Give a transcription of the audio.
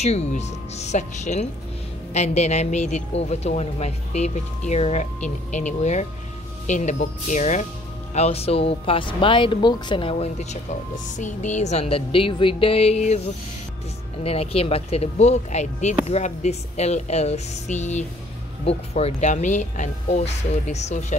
Shoes section, and then I made it over to one of my favorite area in Anywhere, in the book area. I also passed by the books and I went to check out the CDs and the DVDs, and then I came back to the book. I did grab this LLC book for Dummy and also the social.